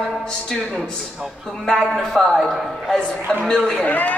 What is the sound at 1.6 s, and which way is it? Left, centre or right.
Speech, centre.